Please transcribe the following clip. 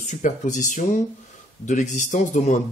Superposition de l'existence d'au moins